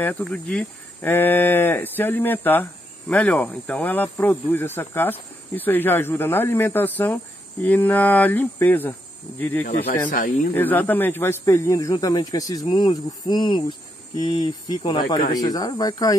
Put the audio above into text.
Método de se alimentar melhor. Então ela produz essa casca, isso aí já ajuda na alimentação e na limpeza, diria que ela vai saindo, exatamente, né? Vai expelindo juntamente com esses musgos, fungos que ficam na parede dessas árvores, vai caindo.